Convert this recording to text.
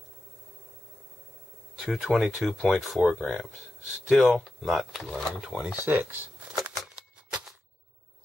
222.4 grams. Still not 226.